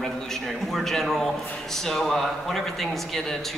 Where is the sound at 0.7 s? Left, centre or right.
Centre.